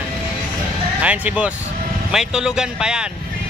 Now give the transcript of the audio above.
Ayan si boss. May tulugan pa yan.